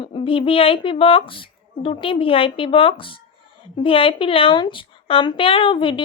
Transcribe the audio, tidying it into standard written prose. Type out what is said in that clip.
VVIP box, দুটি VIP box, VIP lounge, umpire ও video.